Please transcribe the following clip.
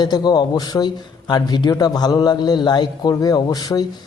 থেকো অবশ্যই। আর ভিডিওটা ভালো লাগলে লাইক করবে অবশ্যই।